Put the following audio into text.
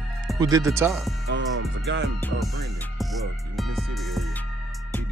Who did the top? The guy in Brandon, well, in the Mississippi area. He